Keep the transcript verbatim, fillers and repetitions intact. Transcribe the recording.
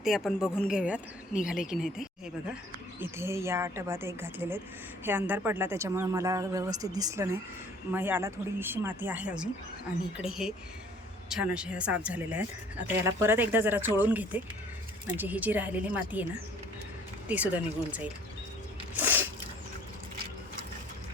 ते आपण बघून घेऊयात निघाले की नाही ते. हे बघा, इथे या टबात एक घातलेले आहेत. हे अंधार पडला त्याच्यामुळे मला व्यवस्थित दिसलं नाही. मग याला थोडीशी माती आहे अजून आणि इकडे हे छान असे ह्या साफ झालेले आहेत. आता याला परत एकदा जरा चोळून घेते, म्हणजे ही जी राहिलेली माती आहे ना तीसुद्धा निघून जाईल.